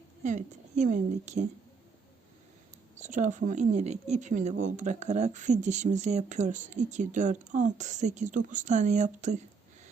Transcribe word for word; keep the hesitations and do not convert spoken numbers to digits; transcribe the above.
Evet, yemeğimdeki zürafama inerek ipimi de bol bırakarak fil dişimizi yapıyoruz. iki, dört, altı, sekiz, dokuz tane yaptık.